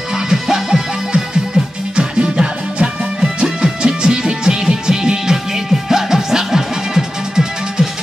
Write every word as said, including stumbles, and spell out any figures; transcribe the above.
짜리짜리차 치치치치치.